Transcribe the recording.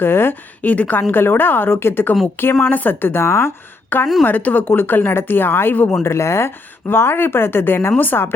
இது கண்களோட ஆரோக்கியத்துக்கு முக்கியமான சத்து தான். கண் மருத்துவ குழுக்கள் நடத்திய ஆய்வு ஒன்றில் வாழைப்பழத்தை தினமும் சாப்பிட்டு.